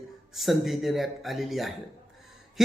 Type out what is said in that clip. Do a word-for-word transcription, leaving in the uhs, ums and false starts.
संधी देण्यात आलेली आहे. ही.